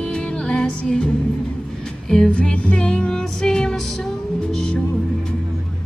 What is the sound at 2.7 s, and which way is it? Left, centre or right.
Music, left.